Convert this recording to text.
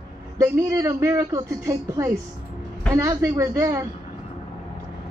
They needed a miracle to take place. And as they were there,